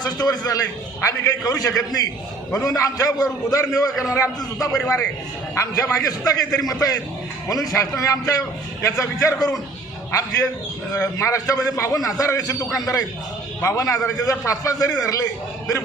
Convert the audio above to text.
65 वर्ष झाले, आम्ही काही करू शकत नाही. म्हणून आमच्यावर उदरनिर्वाह करणारे आमचा सुद्धा परिवार आहे, आमच्या मागे सुद्धा काहीतरी मतं आहेत. म्हणून शासनाने आमच्या याचा विचार करून आमचे महाराष्ट्रामध्ये 52,000 रेशन दुकानदार आहेत. 52,000चे जर पाच पाच जरी धरले तरी.